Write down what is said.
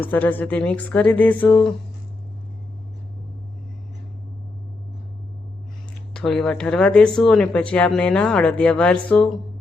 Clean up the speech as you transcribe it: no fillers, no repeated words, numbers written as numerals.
સરસ રીતે મિક્સ કરી દઈશું. થોડી વાર ઠરવા દઈશું અને પછી આપણે એના અડદિયા વારશું.